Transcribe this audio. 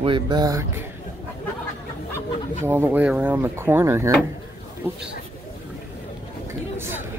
Way back. It's all the way around the corner here. Oops. Goodness.